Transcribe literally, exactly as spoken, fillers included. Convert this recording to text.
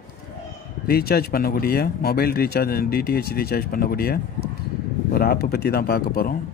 Recharge பண்ணக்கூடிய mobile recharge and D T H recharge பண்ணக்கூடிய ஒரு ஆப்பை பற்றி தான் பார்க்க போகிறோம்.